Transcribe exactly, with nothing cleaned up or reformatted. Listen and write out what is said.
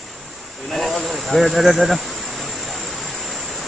เดี๋ยวเดี๋ยวเดี๋ยวเดี๋ยว